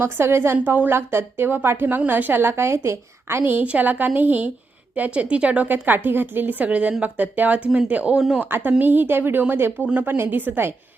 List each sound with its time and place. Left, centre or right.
0.0 s a woman's voice: right